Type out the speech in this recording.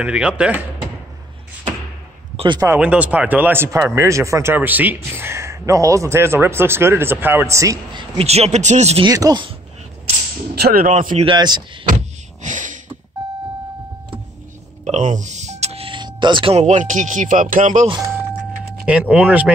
Anything up there? Of course, power windows, power door locks, power mirrors, your front driver's seat. No holes, no tears, no rips. Looks good. It is a powered seat. Let me jump into this vehicle. Turn it on for you guys. Boom. Does come with one key, key fob combo and owner's manual.